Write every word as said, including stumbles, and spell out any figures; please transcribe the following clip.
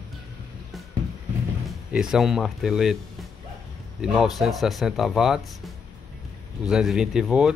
Esse é um martelete de novecentos e sessenta watts, duzentos e vinte volts.